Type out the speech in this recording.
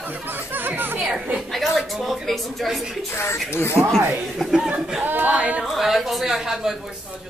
Here. I got like 12 mason jars in my trunk. Why? Why not? Well, if only I had my voice modulation.